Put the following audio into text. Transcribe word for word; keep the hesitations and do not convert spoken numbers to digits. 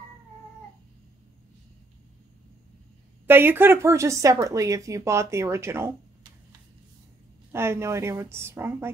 That you could have purchased separately if you bought the original. I have no idea what's wrong with my